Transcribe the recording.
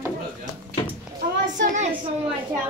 Oh, it's so nice.